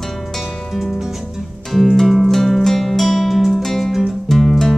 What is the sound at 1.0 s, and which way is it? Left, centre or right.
Music, centre.